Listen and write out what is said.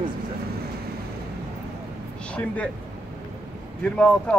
Bize. Şimdi 26.